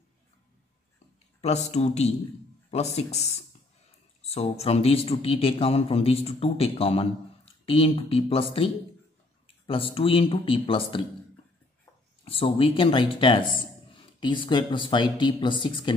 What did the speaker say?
plus 2t plus 6. So from these two t take common, from these two 2 take common, t into t plus 3 plus 2 into t plus 3. So we can write it as t square plus 5t plus 6 can